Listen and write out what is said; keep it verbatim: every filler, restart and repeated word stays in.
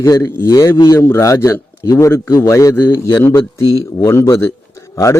AVM Rajan, இவருக்கு வயது எண்பத்தி ஒன்பது. அடுத்து.